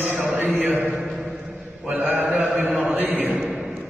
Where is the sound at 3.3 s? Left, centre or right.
Centre.